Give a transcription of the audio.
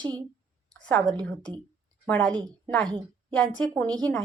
सावरली होती. म्हणाली, नाही, यांचे कुणीही नाही.